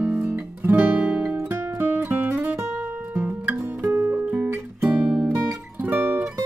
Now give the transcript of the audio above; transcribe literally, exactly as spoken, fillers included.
(no speech)